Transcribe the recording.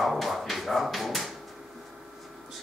Va fi egal cu